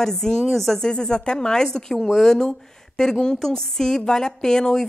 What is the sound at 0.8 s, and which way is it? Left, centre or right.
A woman's voice, centre.